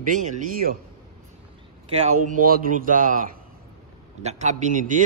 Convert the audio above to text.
Bem ali, ó. Que é o módulo da cabine dele.